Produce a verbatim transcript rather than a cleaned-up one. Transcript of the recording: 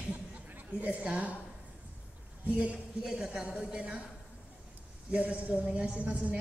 いいですか？ひげ、ひげかかんといてな。よろしくお願いしますね。